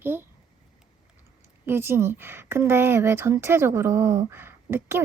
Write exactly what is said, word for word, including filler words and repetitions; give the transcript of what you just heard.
여기 유진이. 근데 왜 전체적으로 느낌이